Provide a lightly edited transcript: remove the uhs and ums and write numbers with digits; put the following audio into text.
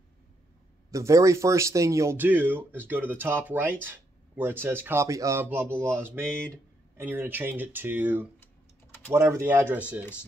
The very first thing you'll do is go to the top right where it says copy of blah, blah, blah is made, and you're going to change it to whatever the address is.